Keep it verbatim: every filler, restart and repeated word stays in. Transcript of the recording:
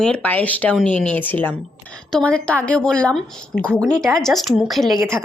এর পায়েসটাও নিয়ে নিয়েছিলাম। তোমাদের তো আগেও বললাম, ঘুগনিটা জাস্ট মুখে লেগে থাকা।